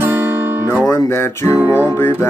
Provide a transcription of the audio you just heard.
Knowing that you won't be back.